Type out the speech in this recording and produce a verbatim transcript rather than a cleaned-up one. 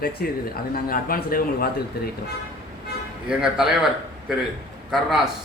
கட்சி இருக்குது. அது நாங்கள் அட்வான்ஸ்லேயே உங்களுக்கு வாழ்த்துக்கள் தெரிவிக்கிறோம். எங்கள் தலைவர் திரு கருணாஸ்.